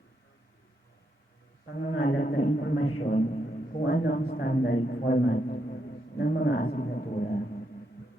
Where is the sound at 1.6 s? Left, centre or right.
Left.